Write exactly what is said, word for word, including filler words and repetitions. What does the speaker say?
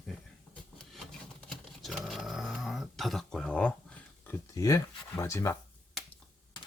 네. 자, 닫았고요. 그 뒤에 마지막.